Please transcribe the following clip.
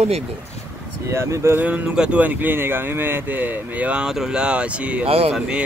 Bonito. Sí, a mí, pero yo nunca estuve en clínica, a mí me llevaban a otros lados, así, a mi familia.